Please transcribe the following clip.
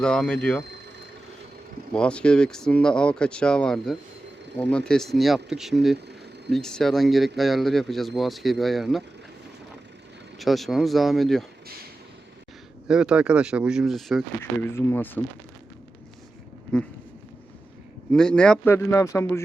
Devam ediyor. Boğaz kelebeği kısmında hava kaçağı vardı. Ondan testini yaptık. Şimdi bilgisayardan gerekli ayarları yapacağız. Boğaz kelebeği ayarını. Çalışmamız devam ediyor. Evet arkadaşlar, bujimizi söktük. Şöyle bir zoomlasın. Ne yaptılar dedin abi sen buji?